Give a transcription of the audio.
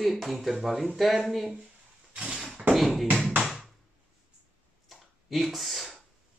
Intervalli interni, quindi x.